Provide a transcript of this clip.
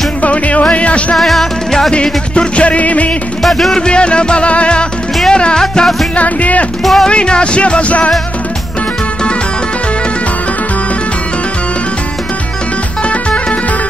چون بەو نێوەی ئاشنایە، یادی دکتور کەریمی بە دوور بێ لە بەڵایە، لێرە تا فینلاندێ بۆ ئەوی ناچێ بەزایە.